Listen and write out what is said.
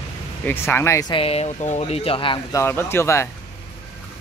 Thì sáng nay xe ô tô đi chở hàng giờ vẫn chưa về.